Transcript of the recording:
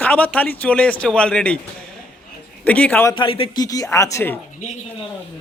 খাবার থালি চলে এসছে অলরেডি। দেখি খাবার থালিতে কি কি আছে।